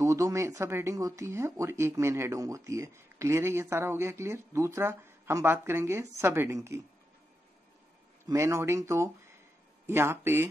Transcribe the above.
दो दो में सब हेडिंग होती है और एक मेन हेडिंग होती है। क्लियर है, ये सारा हो गया क्लियर। दूसरा हम बात करेंगे सब हेडिंग की। मेन हेडिंग तो यहाँ पे।